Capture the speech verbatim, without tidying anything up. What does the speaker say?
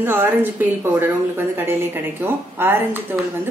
வந்து orange feel powder உங்களுக்கு வந்து கடையிலே கிடைக்கும். ஆரஞ்சு தோல் வந்து.